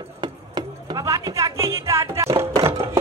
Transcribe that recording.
Bàbá ní ká kí yín dáadáa.